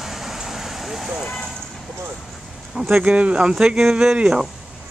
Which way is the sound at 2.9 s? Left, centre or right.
Right.